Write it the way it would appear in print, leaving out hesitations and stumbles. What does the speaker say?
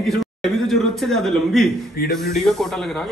अभी तो जरूरत से ज्यादा लंबी। पीडब्ल्यूडी का कोटा लग रहा है।